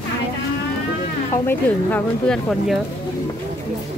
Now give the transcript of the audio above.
เขาไม่ถึงค่ะเพื่อนๆคนเยอะ